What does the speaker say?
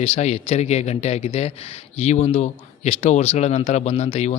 ದೇಶ ಎಚ್ಚರಿಕೆಯ ಗಂಟೆ ಆಗಿದೆ. ಈ ಒಂದು ಎಷ್ಟೋ ವರ್ಷಗಳ ನಂತರ ಬಂದಂಥ ಈ.